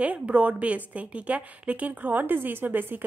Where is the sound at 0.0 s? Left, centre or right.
Right.